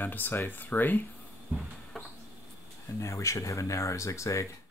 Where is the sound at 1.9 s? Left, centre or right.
Centre.